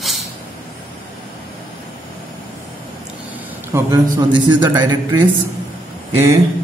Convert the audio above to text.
Okay, so this is the directrix A.